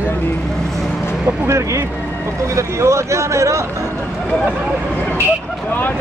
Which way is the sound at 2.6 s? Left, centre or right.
Right.